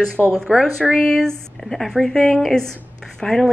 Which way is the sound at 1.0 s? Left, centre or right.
Centre.